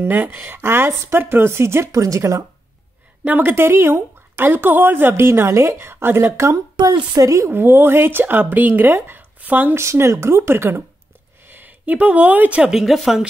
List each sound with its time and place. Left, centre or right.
0.0 s speech: right
1.9 s speech: right
3.3 s speech: right
6.3 s speech: right
7.5 s speech: right
9.8 s speech: right
11.4 s speech: right
12.6 s speech: centre